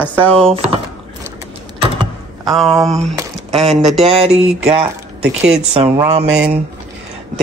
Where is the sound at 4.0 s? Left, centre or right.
Right.